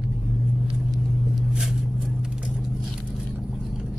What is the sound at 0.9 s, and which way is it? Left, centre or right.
Vehicle, centre.